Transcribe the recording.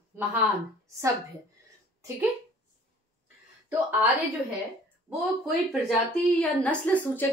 महान, सभ्य। ठीक है, तो आर्य जो है वो कोई प्रजाति या नस्ल सूचक।